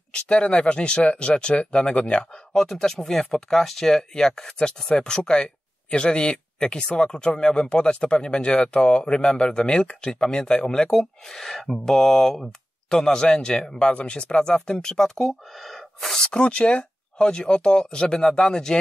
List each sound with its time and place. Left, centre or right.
0.1 s speech: left
2.3 s speech: centre
10.7 s speech: centre
16.2 s speech: left